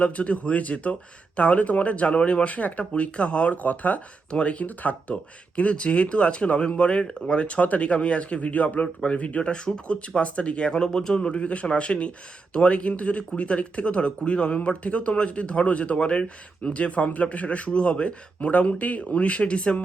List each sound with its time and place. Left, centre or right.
0.0 s speech: left
4.3 s speech: left
4.6 s speech: left; by 11.2 s centre
11.2 s speech: left